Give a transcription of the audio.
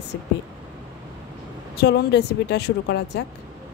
Recipe. চলুন রেসিপিটা শুরু করা যাক।